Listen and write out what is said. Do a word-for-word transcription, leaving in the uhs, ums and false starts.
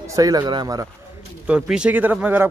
सही लग रहा है हमारा। तो पीछे की तरफ मैं अगर आप।